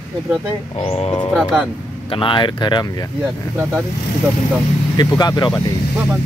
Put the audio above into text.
Nyemprotnya kecipratan. Kena air garam ya. Iya, kecipratan juga bentong. Dibuka berapa, Pak?